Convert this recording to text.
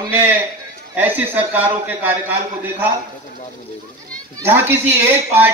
हमने ऐसी सरकारों के कार्यकाल को देखा जहां किसी एक पार्टी।